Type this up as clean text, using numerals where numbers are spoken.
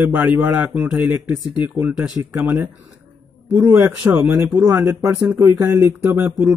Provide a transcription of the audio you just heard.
বাড়ি ভাড়া, কোনোটা ইলেকট্রিসিটি, কোনটা শিক্ষা, মানে পুরো 100, মানে পুরো 100%কে ওইখানে লিখতে হবে, পুরো।